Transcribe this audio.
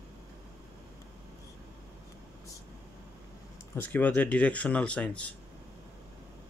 उसके बाद है डायरेक्शनल साइंस।